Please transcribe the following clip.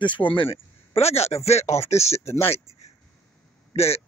this for a minute. But I got to vent off this shit tonight. That